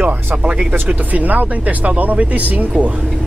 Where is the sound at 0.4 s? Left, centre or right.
Right.